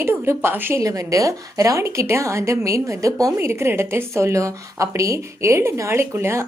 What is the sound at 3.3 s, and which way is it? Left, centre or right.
A woman's voice, right.